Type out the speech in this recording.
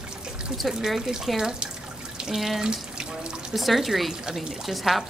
They took very good care, and the surgery, I mean, it just happened.